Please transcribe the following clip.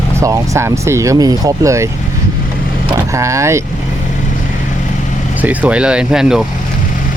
2 3 4 ก็มีครบเลย ฝาท้าย สวยๆเลยเพื่อนดู